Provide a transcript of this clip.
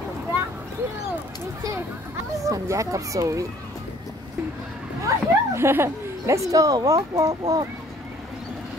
Raccoon. Me too. สัญญากับโซวิ Let's go, walk, walk, walk.